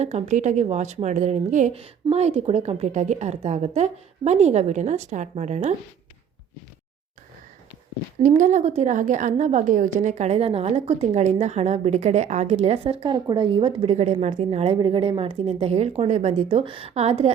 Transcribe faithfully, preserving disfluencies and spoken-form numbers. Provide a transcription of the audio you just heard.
ಕಂಪ್ಲೀಟಾಗಿ ವಾಚ್ ಮಾಡಿದ್ರೆ ನಿಮಗೆ ಮಾಹಿತಿ ಕೂಡ ಕಂಪ್ಲೀಟಾಗಿ ಅರ್ಥ ಆಗುತ್ತೆ. ಬನ್ನಿ, ಈಗ ವಿಡಿಯೋನ ಸ್ಟಾರ್ಟ್ ಮಾಡೋಣ. ನಿಮಗೆಲ್ಲ ಗೊತ್ತಿರೋ ಹಾಗೆ ಅನ್ನಭಾಗ್ಯ ಯೋಜನೆ ಕಳೆದ ನಾಲ್ಕು ತಿಂಗಳಿಂದ ಹಣ ಬಿಡುಗಡೆ ಆಗಿರಲಿಲ್ಲ. ಸರ್ಕಾರ ಕೂಡ ಇವತ್ತು ಬಿಡುಗಡೆ ಮಾಡ್ತೀನಿ, ನಾಳೆ ಬಿಡುಗಡೆ ಮಾಡ್ತೀನಿ ಅಂತ ಹೇಳ್ಕೊಂಡೇ ಬಂದಿತ್ತು. ಆದರೆ.